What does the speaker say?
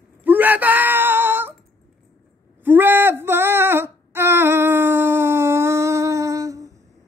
Forever! Forever!